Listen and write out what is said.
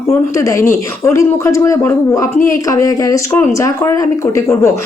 পূরণ হতে দেয়নি। অরিজিৎ মুখার্জি বলে, বড়বাবু আপনি এই কাবেয়াকে অ্যারেস্ট করুন, যা করার আমি কোর্টে করব।